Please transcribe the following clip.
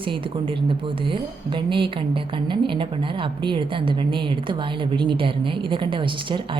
செய்து கொண்டிருந்த போது வெண்ணெயை கண்ட கண்ணன் என்ன பண்ணார், அப்படியே எடுத்து அந்த வெண்ணெயை எடுத்து வாயில் விழுங்கிட்டாருங்க. இதை கண்ட வசிஷ்டர்